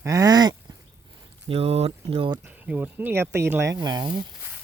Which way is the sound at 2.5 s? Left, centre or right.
Right.